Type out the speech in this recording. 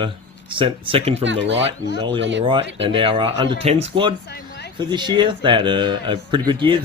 Second from the right and Ollie on the right, and our under 10 squad for this year. They had a pretty good year.